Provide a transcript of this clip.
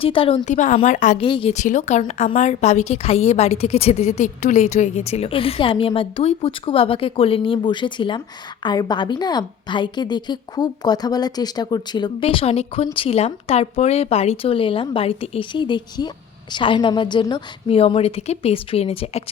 তার অন্তিমা আমার আগেই গেছিলো, কারণ আমার বাবিকে খাইয়ে বাড়ি থেকে যেতে যেতে একটু লেট হয়ে গেছিলো। এদিকে আমি আমার দুই পুচকু বাবাকে কোলে নিয়ে বসেছিলাম, আর বাবি না ভাইকে দেখে খুব কথা বলার চেষ্টা করছিল। বেশ অনেকক্ষণ ছিলাম, তারপরে বাড়ি চলে এলাম। বাড়িতে এসেই দেখি সায়ন আমার জন্য মিও আমোরে থেকে পেস্ট্রি এনেছে।